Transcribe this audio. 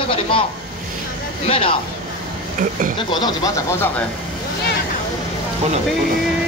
个吗？毋免啊，这果冻一包10块送的。分了分了。